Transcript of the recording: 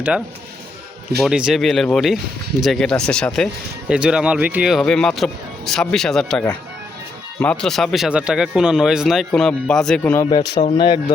Body জেবিএলের body, jacket আছে সাথে। এই জোড়া মাল বিক্রি হবে মাত্র 26,000 টাকা, মাত্র 26,000 টাকা। কোনো নয়েজ নাই, কোনো বাজে কোনো ব্যাড সাউন্ড নাই, একদম।